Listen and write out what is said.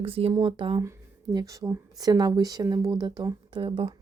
З'їмо, та якщо ціна вище не буде, то треба.